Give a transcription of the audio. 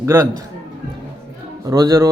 ગ્રંથ. રોજે રોજ.